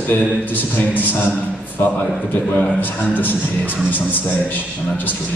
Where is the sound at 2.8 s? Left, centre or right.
Left.